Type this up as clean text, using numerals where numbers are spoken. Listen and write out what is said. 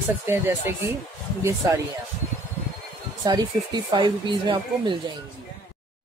सकते हैं जैसे कि ये साड़ी है, साड़ी 55 रुपीज़ में आपको मिल जाएंगी।